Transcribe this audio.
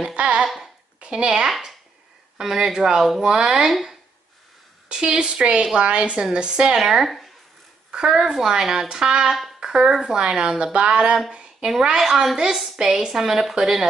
Up, connect. I'm going to draw 1, 2 straight lines in the center, curved line on top, curved line on the bottom, and right on this space I'm going to put another.